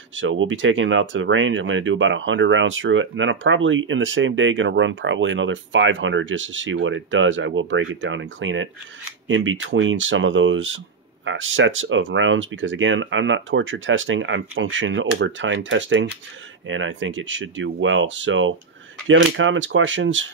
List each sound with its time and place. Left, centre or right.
0.1 s speech: right